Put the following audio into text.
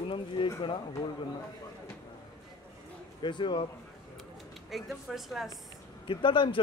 पूनम जी एक minute hold करना। कैसे हो आप? एकदम फर्स्ट क्लास। कितना टाइम चल?